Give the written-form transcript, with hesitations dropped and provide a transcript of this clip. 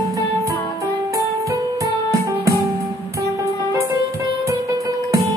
सागर का संगार है। यमुना जी के तट।